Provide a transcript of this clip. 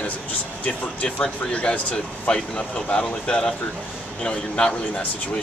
Is it just different for your guys to fight an uphill battle like that after, you're not really in that situation?